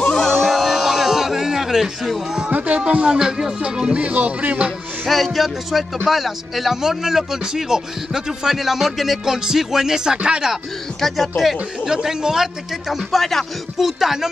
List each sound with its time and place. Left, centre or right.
0.1 s a sound: centre
0.5 s a sound: centre
2.5 s a sound: right
2.8 s a man's voice: right
4.0 s music: right
5.0 s music: centre
6.0 s a man's voice: centre
10.1 s speech: right
11.0 s music: centre
11.8 s a man's voice: centre
12.9 s music: centre
13.7 s a man's voice: centre